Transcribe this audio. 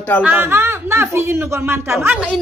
Ah, na fii innugol mentalement. An a.